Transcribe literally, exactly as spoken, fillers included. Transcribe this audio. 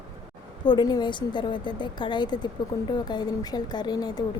పొడిని వేసిన తర్వాత అయితే కడాయితో తిప్పుకుంటూ ఒక ఐదు నిమిషాలు కర్రీని అయితే ఉడికి.